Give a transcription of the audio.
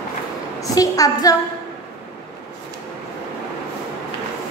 See, observe.